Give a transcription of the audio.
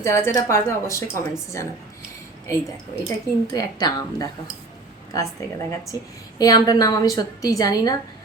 যারা যারা পারবে অবশ্যই কমেন্টসে জানাবে। এই দেখো, এটা কিন্তু একটা আম, দেখো কাছ থেকে দেখাচ্ছি। এই আমটার নাম আমি সত্যিই জানি না।